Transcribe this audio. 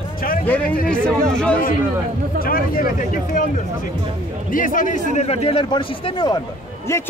Gereği neyse uyacağız. Çağırın GBT, kimseyi almıyoruz bu şekilde. Niye sadece sizler var? Diğerleri barış istemiyorlar mı? Niye?